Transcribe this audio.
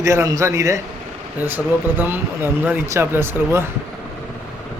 उद्या रमजान ईद आहे, तर सर्वप्रथम रमजान ईदच्या आपल्या सर्व.